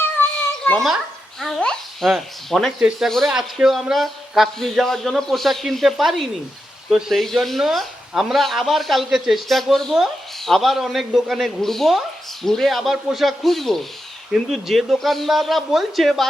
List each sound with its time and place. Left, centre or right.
0.7 s a child's voice: left
1.4 s speech: centre